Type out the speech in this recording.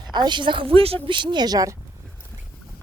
Ale się zachowujesz, jakbyś nie żar.